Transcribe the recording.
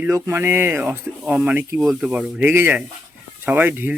লোক মানে মানে কি বলতে পারো, রেগে যায় সবাই ঢিল।